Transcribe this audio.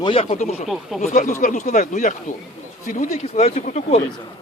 Ну а як, тому що ну складають, ну як хто? Ці люди, які складають ці протоколи.